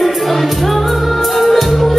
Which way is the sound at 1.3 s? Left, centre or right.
Centre.